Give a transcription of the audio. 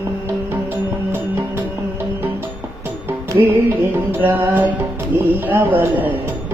வீழ்கின்றாய் நீ அவல.